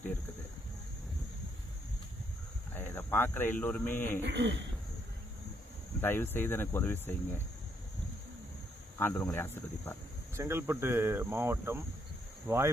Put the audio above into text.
இருக்குது. இதை பார்க்குற எல்லோருமே தயவு செய்து எனக்கு உதவி செய்யுங்க. ஆண்டவர் உங்களை ஆசீர்வதிப்பார். செங்கல்பட்டு மாவட்டம்.